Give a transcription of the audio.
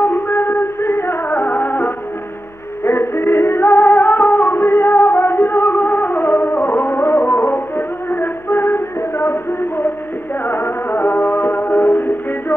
Me decía que si la odiaba yo, que de pena se moría, que yo.